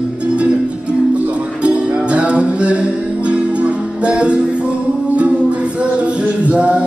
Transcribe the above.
Now and then there's a fool such as I.